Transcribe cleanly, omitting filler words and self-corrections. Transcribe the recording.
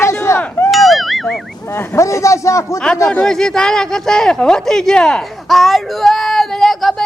મરી જાય છે આ આ તો ડોશી તારા કરતા વધી ગયા. આડું મને ખબર.